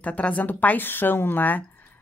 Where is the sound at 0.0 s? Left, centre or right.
Left.